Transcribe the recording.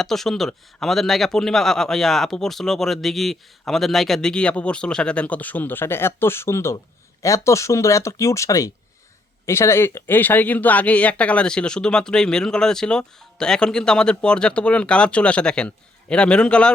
এত সুন্দর। আমাদের নায়িকা পূর্ণিমা আপু পরছিল, পরে দিঘি, আমাদের নায়িকা দিঘি আপু পরছিল শাড়িটা। দেন কত সুন্দর শাড়িটা, এত সুন্দর, এত সুন্দর, এত কিউট শাড়ি। এই শাড়ি কিন্তু আগে একটা কালারে ছিল, শুধুমাত্র এই মেরুন কালারে ছিল। তো এখন কিন্তু আমাদের পর্যাপ্ত পরিমাণ কালার চলে আসে। দেখেন এটা মেরুন কালার।